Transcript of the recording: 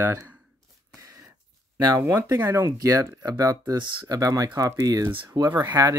Now, one thing I don't get about my copy is whoever had